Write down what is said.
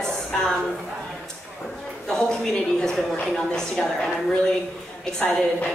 The whole community has been working on this together, and I'm really excited.